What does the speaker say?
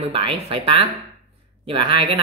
27,8. Như vậy hai cái.